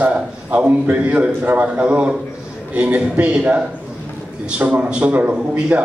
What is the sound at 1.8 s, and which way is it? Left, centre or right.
A man's voice, centre.